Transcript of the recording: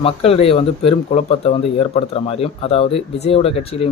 மக்களிடையே வந்து பெரும் குழப்பத்தை வந்து ஏற்படுத்துகிற மாதிரியும், அதாவது விஜயோட கட்சியிலையும்.